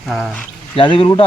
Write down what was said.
Yadagirigutta.